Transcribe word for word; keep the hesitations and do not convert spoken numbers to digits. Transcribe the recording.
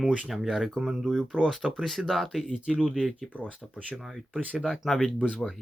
Учням я рекомендую просто присідати, і ті люди, які просто починають присідати, навіть без ваги.